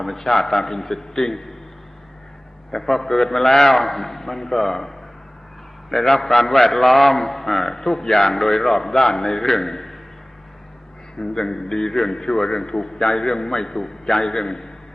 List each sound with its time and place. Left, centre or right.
0.0 s a man's voice: centre
2.7 s a man's voice: centre
11.2 s a man's voice: centre